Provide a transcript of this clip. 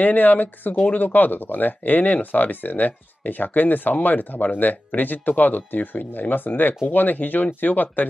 ANA アメックスゴールドカードとかね、ANA のサービスでね、100円で3マイル貯まるね、クレジットカードっていう風になりますんで、ここはね、非常に強かったり。